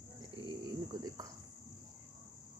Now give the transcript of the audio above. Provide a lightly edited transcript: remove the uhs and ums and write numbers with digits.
इनको देखो।